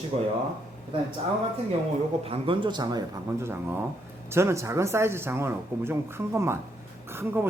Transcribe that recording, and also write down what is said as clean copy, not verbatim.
보시고요. 그 다음에 장어 같은 경우 요거 반건조 장어예요. 반건조 장어. 저는 작은 사이즈 장어는 없고 무조건 큰 것만, 큰 거.